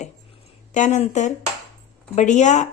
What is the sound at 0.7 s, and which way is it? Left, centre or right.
A woman's voice, left.